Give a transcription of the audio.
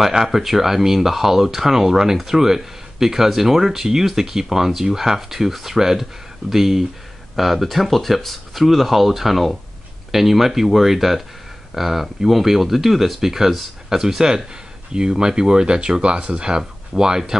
By aperture, I mean the hollow tunnel running through it, because in order to use the Keepons, you have to thread the temple tips through the hollow tunnel, and you might be worried that you won't be able to do this because, as we said, you might be worried that your glasses have wide